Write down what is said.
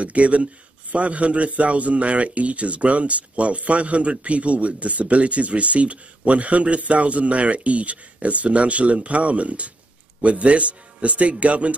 Given 500,000 naira each as grants, while 500 people with disabilities received 100,000 naira each as financial empowerment. With this, the state government